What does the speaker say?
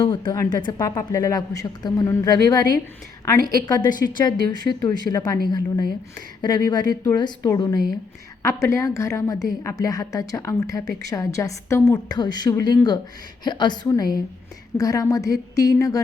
होतं आणि त्याचं पाप आपल्याला लागू शकतं. म्हणून रविवारी आणि एकादशीच्या दिवशी तुळशीला पाणी घालू नये. रविवारी तुळस तोडू नये. आपल्या घरामध्ये आपल्या हाताच्या अंगठ्यापेक्षा जास्त मोठं शिवलिंग हे असू नये. घरामध्ये 3.